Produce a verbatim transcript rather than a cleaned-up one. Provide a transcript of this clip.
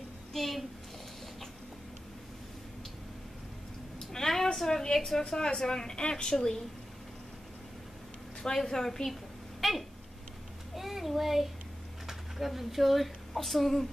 And I also have the Xbox Live, so I can actually play with other people. Anyway, anyway, grab the controller. Awesome.